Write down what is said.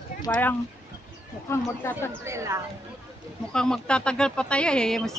Parang mukhang magtatagal lang. Mukhang magtatagal pa tayo eh.